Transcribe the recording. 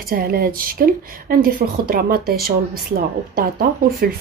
على هذا الشكل. عندي في الخضرة مطيشه والبصله وبطاطا والفلفل.